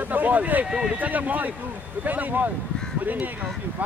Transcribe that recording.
At the ball. Two. Look at the ball. Look at the ball.